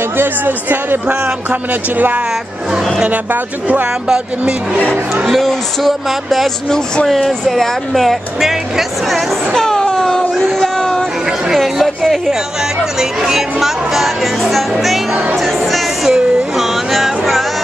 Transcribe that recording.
And this is Teddy Prime coming at you live. And I'm about to cry. I'm about to lose two of my best new friends that I met. Merry Christmas. Oh, Lord. And look at him. Is something to say. On a